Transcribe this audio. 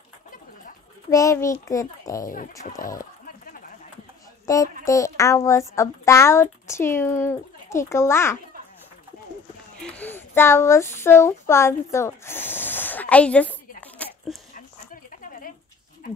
Very good day today. That day I was about to take a laugh. That was so fun. So I just.